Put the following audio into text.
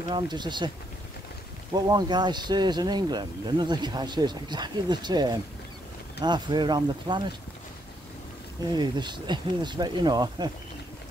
Around, as I say, what one guy says in England, another guy says exactly the same halfway around the planet. Hey, this, you know.